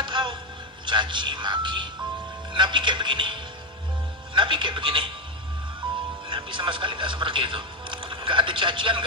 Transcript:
Tahu caci maki. Nabi kayak begini. Nabi kayak begini. Nabi sama sekali nggak seperti itu. Nggak ada cacian, nggak.